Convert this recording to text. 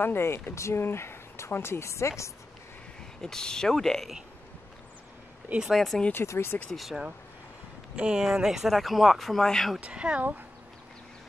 Sunday, June 26th. It's show day. The East Lansing U2360 show. And they said I can walk from my hotel.